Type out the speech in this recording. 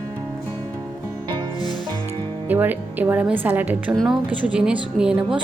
এবার আমি স্যালাডের জন্য কিছু জিনিস নিয়ে নেব।